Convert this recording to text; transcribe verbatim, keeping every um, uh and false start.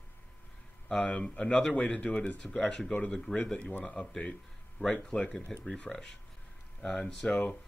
Um, another way to do it is to actually go to the grid that you want to update, right click and hit refresh. And so.